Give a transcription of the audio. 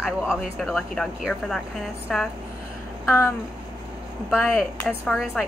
I will always go to Lucky Dog Gear for that kind of stuff. But as far as like